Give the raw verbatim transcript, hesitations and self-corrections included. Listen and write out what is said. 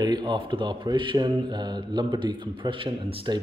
After the operation, uh, lumbar decompression and stable.